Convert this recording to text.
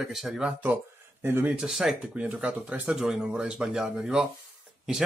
Che sia arrivato nel 2017, quindi ha giocato 3 stagioni, non vorrei sbagliarmi, arrivò insieme